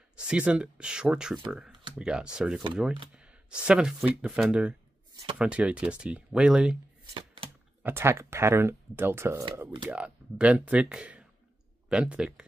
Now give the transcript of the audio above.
Seasoned Shoretrooper. We got Surgical Droid. 7th Fleet Defender. Frontier AT-ST Waylay. Attack Pattern Delta. We got Benthic.